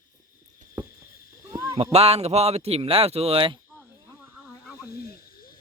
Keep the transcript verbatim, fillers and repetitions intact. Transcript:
หมักบ้านก็พอเอาไปถิ่มแล้วสูเอ้ย เอาเอาเอาไปนี่